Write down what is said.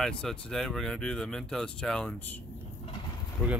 Alright, so today we're gonna do the Mentos challenge. We're gonna